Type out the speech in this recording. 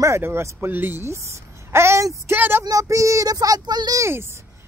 Murderous police. I ain't scared of no pedophile police.